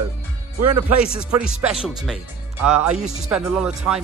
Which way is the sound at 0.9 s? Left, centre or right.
Centre.